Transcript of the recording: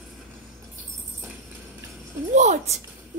What?